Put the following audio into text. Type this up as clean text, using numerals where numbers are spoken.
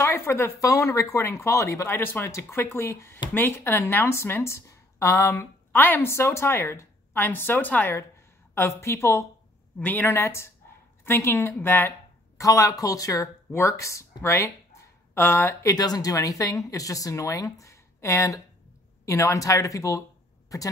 Sorry for the phone recording quality, but I just wanted to quickly make an announcement. I am so tired. I'm so tired of people, the internet, thinking that call-out culture works, right? It doesn't do anything. It's just annoying. And, you know, I'm tired of people pretending